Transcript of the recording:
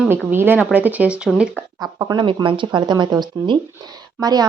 మీకు వీలైనప్పుడైతే చేసి చూడండి, తప్పకుండా మీకు మంచి ఫలితం అయితే వస్తుంది. మరి ఆ